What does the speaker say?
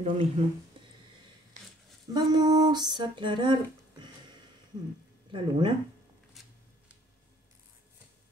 Lo mismo. Vamos a aclarar la luna.